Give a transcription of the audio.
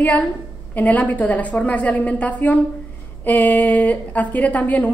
En el ámbito de las formas de alimentación, adquiere también un